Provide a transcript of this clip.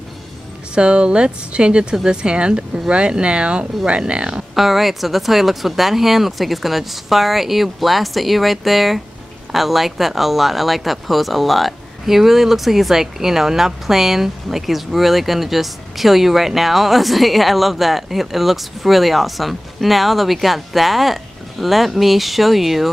So let's change it to this hand right now, right now. Alright, so that's how he looks with that hand. Looks like he's gonna just fire at you, blast at you right there. I like that a lot. I like that pose a lot. He really looks like he's like, you know, not playing, like he's really gonna just kill you right now. I love that. It looks really awesome. Now that we got that, let me show you.